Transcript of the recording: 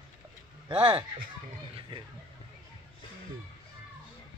Eh.